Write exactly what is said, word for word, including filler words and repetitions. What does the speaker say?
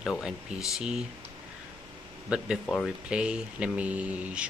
Low-end P C. But before we play, let me show